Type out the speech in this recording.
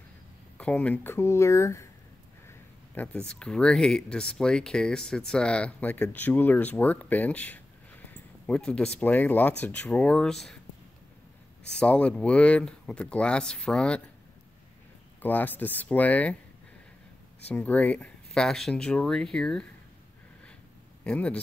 Coleman cooler. Got this great display case. It's like a jeweler's workbench with the display. Lots of drawers, solid wood with a glass front, glass display. Some great fashion jewelry here in the